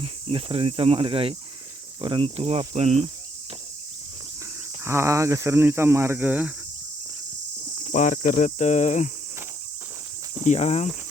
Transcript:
घसरणीचा मार्ग आहे, परंतु आपण हा घसरणीचा मार्ग पार करत या.